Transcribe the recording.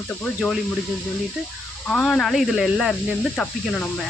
போது ஜோலி முடிஞ்சுன்னு சொல்லிட்டு. ஆனாலும் இதில் எல்லாம் இருந்து தப்பிக்கணும் நம்ம.